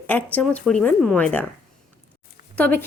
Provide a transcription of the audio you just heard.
1 চামচ পরিমাণ ময়দা। তবে।